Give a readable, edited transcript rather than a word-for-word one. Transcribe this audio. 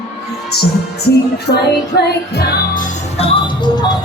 เจ็บที่ใครใครเขา มอง